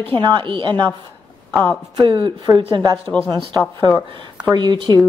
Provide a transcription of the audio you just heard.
Cannot eat enough food, fruits and vegetables and stuff for you to